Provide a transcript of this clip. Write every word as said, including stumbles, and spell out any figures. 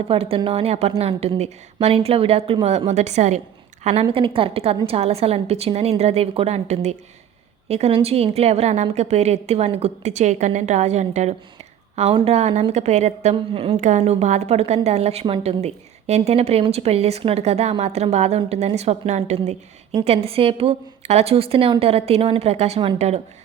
బాధపడుతున్నావు అని అపర్ణ అంటుంది. మన ఇంట్లో విడాకులు మొ మొదటిసారి. అనామిక నీకు కరెక్ట్ కాదని చాలాసార్లు అనిపించిందని ఇంద్రాదేవి కూడా అంటుంది. ఇక నుంచి ఇంట్లో ఎవరు అనామిక పేరు ఎత్తి వాడిని గుర్తు చేయకండి అని రాజు అంటాడు. అవునరా, అనామిక పేరెత్తం, ఇంకా నువ్వు బాధపడుకని ధనలక్ష్మి అంటుంది. ఎంతైనా ప్రేమించి పెళ్లి చేసుకున్నాడు కదా, ఆ మాత్రం బాధ ఉంటుందని స్వప్న అంటుంది. ఇంకెంతసేపు అలా చూస్తూనే ఉంటారా, తిను అని ప్రకాశం అంటాడు.